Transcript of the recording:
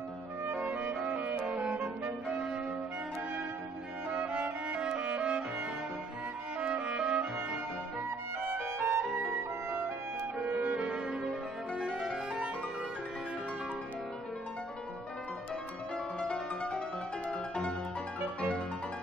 (no speech)